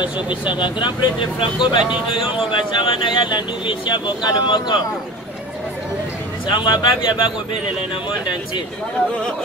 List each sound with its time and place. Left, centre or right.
0.0 s speech: left
6.4 s speech: left